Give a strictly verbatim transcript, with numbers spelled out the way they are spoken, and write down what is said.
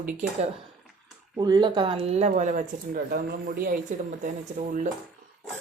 മുടിക്കൊക്കെ ഉള്ളൊക്കെ നല്ല പോലെ വെച്ചിട്ടുണ്ട് കേട്ടോ. നമ്മൾ മുടി അഴിച്ചിടുമ്പോഴത്തേന് ഇച്ചിരി ഉള്ള്.